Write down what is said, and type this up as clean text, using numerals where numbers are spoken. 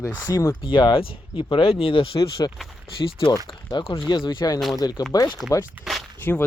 7,5 і передній йде ширше шістерка. Також є звичайна моделька Бешка, бачите, чим.